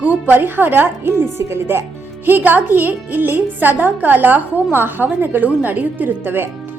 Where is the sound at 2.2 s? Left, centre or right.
Right.